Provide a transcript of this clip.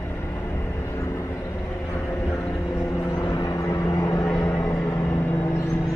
(no speech)